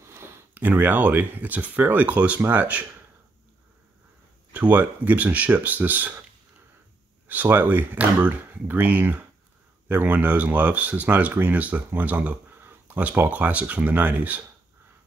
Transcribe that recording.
In reality, it's a fairly close match to what Gibson ships, this slightly ambered green that everyone knows and loves. It's not as green as the ones on the Les Paul Classics from the 90s.